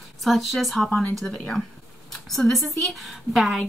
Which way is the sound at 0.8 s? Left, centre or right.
Left.